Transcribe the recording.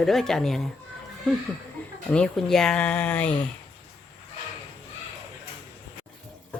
เด้อจ้าเนี่ย อันนี้คุณยาย